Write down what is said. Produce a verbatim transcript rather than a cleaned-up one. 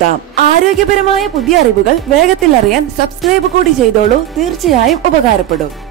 ആരോഗ്യപരമായ പുതിയ അറിവുകൾ വേഗത്തിൽ അറിയാൻ സബ്സ്ക്രൈബ് കൂടി ചെയ്തോളൂ, തീർച്ചയായും ഉപകാരപ്പെടും.